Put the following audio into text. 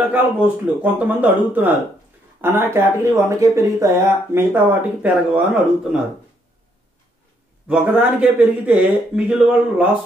రకాల పోస్టులు కొంతమంది అడుగుతున్నారు, అనా కేటగిరీ 1కే పెరుగుతాయా మిగతా వాటికి పెరగవా అని అడుగుతున్నారు. ఒకదానికే పెరిగితే మిగిలిన వాళ్ళు లాస్.